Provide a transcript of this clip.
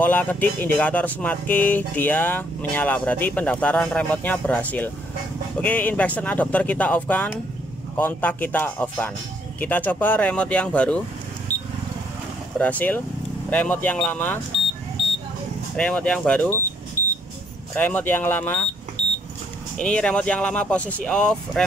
Pola kedip indikator smart key dia menyala, berarti pendaftaran remote-nya berhasil. Oke, inspection adapter kita off kan, kontak kita off kan. Kita coba remote yang baru, berhasil. Remote yang lama, remote yang baru, remote yang lama. Ini remote yang lama posisi off.